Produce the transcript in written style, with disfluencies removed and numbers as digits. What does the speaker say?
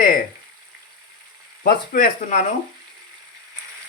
పసుపు వేస్తున్నాను.